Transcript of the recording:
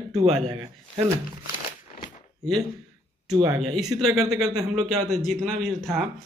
2 आ जाएगा, है ना, ये 2 आ गया। इसी तरह करते करते हम लोग क्या होता है, जितना भी था।